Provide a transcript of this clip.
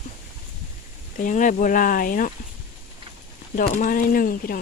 ก็ยังได้บัวลายเนาะ ดอกมาในหนึ่งพี่น้อง